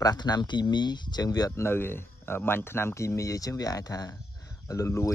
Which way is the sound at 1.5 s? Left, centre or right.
Left.